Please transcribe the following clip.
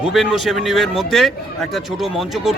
ভূপেন বোস এভিনিউয়ের মধ্যে একটা ছোট মঞ্চ।